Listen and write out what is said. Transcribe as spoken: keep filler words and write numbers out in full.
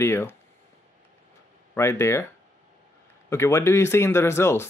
Video right there. Okay, what do you see in the results?